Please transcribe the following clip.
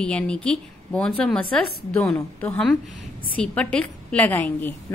यानी कि बोन्स और मसल्स दोनों, तो हम सी पर टिक लगाएंगे।